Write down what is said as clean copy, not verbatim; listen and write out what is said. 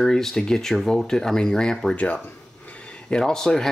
To get your voltage, I mean your amperage up. It also